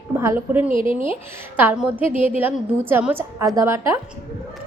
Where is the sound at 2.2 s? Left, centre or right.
Left.